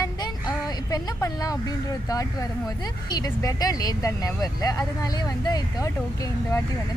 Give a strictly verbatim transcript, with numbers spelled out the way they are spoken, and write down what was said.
And then இப்போ என்ன பண்ணலாம் அப்படின்ற ஒரு தாட் வரும்போது, it is better late than நெவர்ல. அதனாலே வந்து I thought, okay, இந்த வாட்டி வந்து.